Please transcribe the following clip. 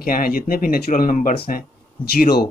हैं, जितने भी नेचुरल नंबर्स हैं, 0।